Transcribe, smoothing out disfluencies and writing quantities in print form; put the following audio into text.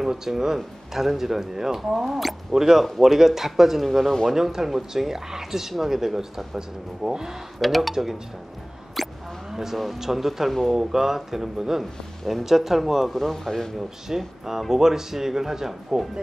탈모증은 다른 질환이에요. 우리가 머리가 다 빠지는 거는 원형 탈모증이 아주 심하게 돼가지고 다 빠지는 거고 면역적인 질환이에요. 그래서 전두 탈모가 되는 분은 M자 탈모하고는 관련이 없이 모발 이식을 하지 않고.